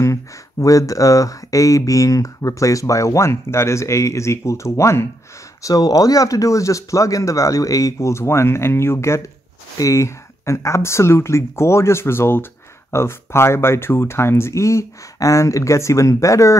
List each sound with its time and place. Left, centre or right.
0.0 s speech: left
5.6 s speech: left